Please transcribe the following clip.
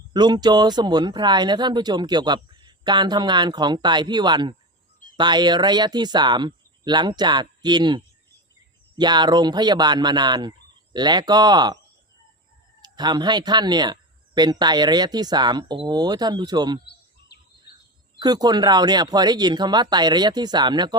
ลุงโจสมุนไพรนะท่านผู้ชมเกี่ยวกับการทำงานของไตพี่วัน ไตระยะที่3หลังจากกิน ยาโรงพยาบาลมานาน และก็ ทำให้ท่านเนี่ยเป็นไตระยะที่3โอ้โหท่านผู้ชม คือคนเราเนี่ยพอได้ยินคำว่าไตระยะที่3เนี่ยก็